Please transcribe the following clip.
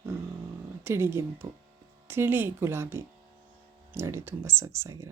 ತಿಳಿಗೆಂಪು, ತಿಳಿ ಗುಲಾಬಿ ನೋಡಿ, ತುಂಬ ಸೊಗಸಾಗಿರೋ.